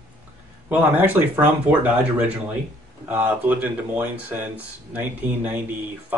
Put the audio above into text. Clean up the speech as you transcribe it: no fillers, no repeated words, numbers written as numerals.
Well, I'm actually from Fort Dodge originally. I've lived in Des Moines since 1995.